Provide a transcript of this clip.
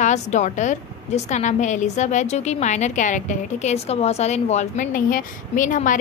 Last daughter जिसका नाम है एलिजाबेथ, जो कि माइनर कैरेक्टर है, ठीक है, इसका बहुत ज़्यादा इन्वॉल्वमेंट नहीं है। मेन हमारे।